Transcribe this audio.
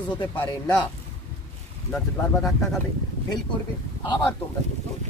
হতে পারে না, নচেত বারবার ধাক্কা খাবে, ফেল করবে, আবার তোমরা কিন্তু।